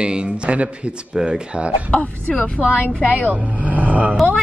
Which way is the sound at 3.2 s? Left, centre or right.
Right.